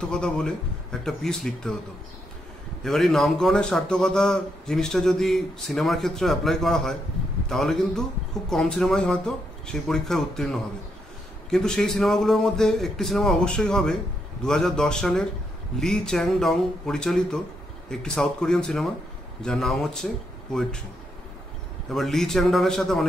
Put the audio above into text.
সার্থকতা বলে একটা পিস লিখতে হতো। এবার এই নামকরণের সার্থকতা জিনিসটা যদি সিনেমার ক্ষেত্রে অ্যাপ্লাই করা হয়, তাহলে কিন্তু খুব কম সিনেমাই হয়তো সেই পরীক্ষায় উত্তীর্ণ হবে। কিন্তু সেই সিনেমাগুলোর মধ্যে একটি সিনেমা অবশ্যই হবে 2010 সালের লি চ্যাং ডং পরিচালিত একটি south Korean cinema, যার নাম হচ্ছে পোয়েট্রি। এবার লি চ্যাং ডংয়ের সাথে অনেক